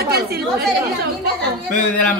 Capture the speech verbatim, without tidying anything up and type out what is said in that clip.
Que el silbato. Pero de la